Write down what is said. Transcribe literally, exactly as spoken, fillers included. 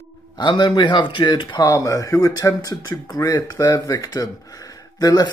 And then we have Jade Palmer, who attempted to rape their victim. They left